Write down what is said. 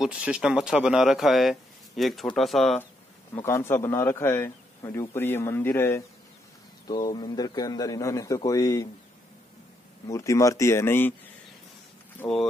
कुछ सिस्टम अच्छा बना रखा है। ये एक छोटा सा मकान सा बना रखा है और ऊपर ये मंदिर है। तो मंदिर के अंदर इन्होंने तो कोई मूर्ति मारती है नहीं। और।